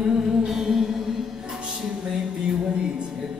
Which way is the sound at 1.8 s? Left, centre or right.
Centre.